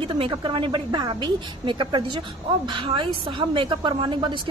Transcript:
तो मेकअप करवाने बड़ी भाभी मेकअप कर दीजिए। और भाई साहब मेकअप करवाने के बाद इसके।